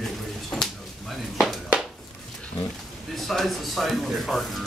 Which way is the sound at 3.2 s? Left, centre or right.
Centre.